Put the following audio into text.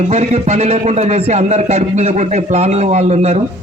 ఎవరికి పని లేకుండా చేసి అందరి కడుపు మీద కొట్టే ప్లాన్లు వాళ్ళు ఉన్నారు.